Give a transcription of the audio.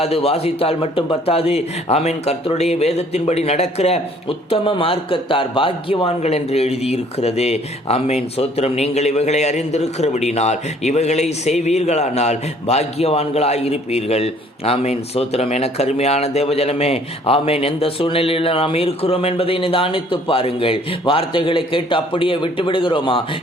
வாசித்தால் மட்டும் பத்தாது. ஆமேன். கர்த்தருடைய வேதத்தின்படி நடக்கிற உத்தம மார்க்கத்தார் பாக்கியவான்கள் என்று எழுதியிருக்கிறது. ஆமேன். சோத்திரம். நீங்கள் இவைகளை அறிந்திருக்கிறபடினால் இவைகளை செய்வீர்களானால் பாக்கியவான்களாயிருப்பீர்கள். ஆமேன். சோத்திரம். என கருமையான தேவஜனமே, ஆமேன், எந்த சூழ்நிலையில் நாம் இருக்கிறோம் என்பதை நிதானித்து பாருங்கள். வார்த்தைகளை கேட்டு அப்படியே விட்டு விடுகிறோமா?